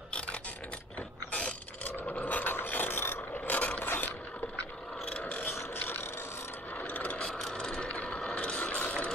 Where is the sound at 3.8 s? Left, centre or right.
Left.